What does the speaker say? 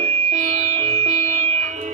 (no speech)